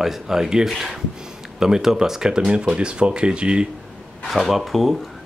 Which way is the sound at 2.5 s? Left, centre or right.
Right.